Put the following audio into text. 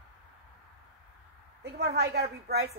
Think about how you got to be bright.